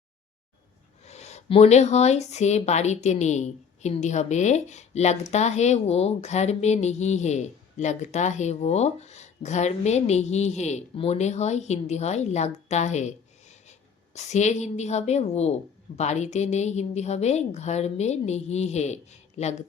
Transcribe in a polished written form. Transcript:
মনে হয় সে বাড়িতে নেই, হিন্দি হবে लगता है वो घर में नहीं है। लगता है वो घर में नहीं है। মনে হয় হিন্দি হয় लगता है, সে হিন্দি হবে वो, বাড়িতে নেই হিন্দি হবে घर में नहीं है।